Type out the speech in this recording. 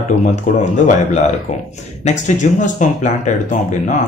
2 month கூட வந்து வயபிளாக இருக்கும். Next gymnosperm plant எடுத்தோம் அப்படின்னா